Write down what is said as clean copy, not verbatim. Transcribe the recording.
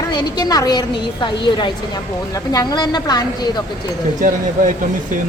എനിക്ക് തന്നെ അറിയായിരുന്നു ഈ ഒരാഴ്ച ഞാൻ പോകുന്നില്ല. അപ്പം ഞങ്ങൾ തന്നെ പ്ലാൻ ചെയ്തൊക്കെ ചെയ്തത്. ചേച്ചി ഇറങ്ങിയപ്പോൾ ഏറ്റവും മിസ് ചെയ്യുന്ന.